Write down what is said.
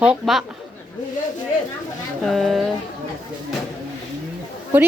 6 บ่ เออ ພໍດີ